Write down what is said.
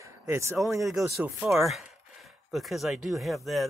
It's only going to go so far because I do have that.